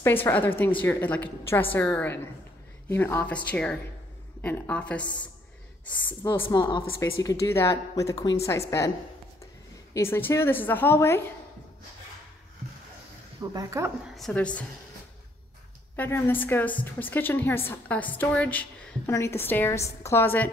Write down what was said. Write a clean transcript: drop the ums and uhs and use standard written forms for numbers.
Space for other things here, like a dresser and even office chair and office, little small office space. You could do that with a queen size bed easily too. This is a hallway. Go back up. So there's bedroom. This goes towards kitchen. Here's a storage underneath the stairs, closet.